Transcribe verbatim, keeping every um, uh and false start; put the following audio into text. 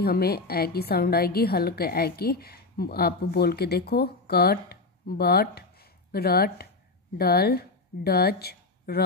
हमें ए की साउंड आएगी, हल्के ए की। आप बोल के देखो, cut, but, rut, dull, Dutch.